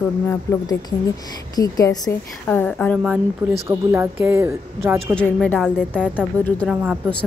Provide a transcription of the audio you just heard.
में आप लोग देखेंगे कि कैसे अरमान पुलिस को बुला के राज को जेल में डाल देता है। तब रुद्रा वहाँ पे उसे।